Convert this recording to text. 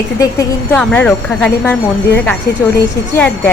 দেখতে দেখতে কিন্তু আমরা রক্ষাকালী মার মন্দিরের কাছে চলে এসেছি। আর